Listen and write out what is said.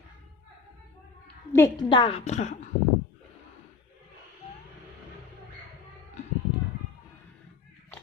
เด็กดาบค่ะ